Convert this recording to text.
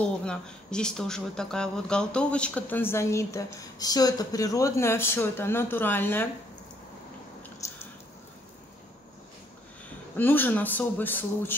Здесь тоже вот такая вот галтовочка танзанита. Все это природное, все это натуральное. Нужен особый случай.